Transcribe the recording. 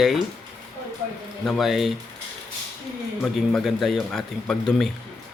Day na may maging maganda yung ating pagdumi.